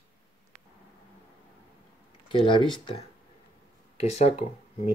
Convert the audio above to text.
Que la vista que saco.